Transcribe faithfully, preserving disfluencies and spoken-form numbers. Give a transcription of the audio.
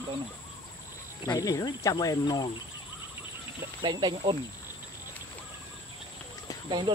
Đây này nó chăm em non. Đánh đánh ổn. Đánh.